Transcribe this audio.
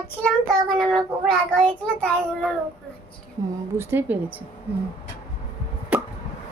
ছিলাম তখন আমার খুব রাগ হয়েছিল, তাই জন্য আমি ঘুমাচ্ছিলাম। হুম, বুঝতেই পেরেছি। হুম।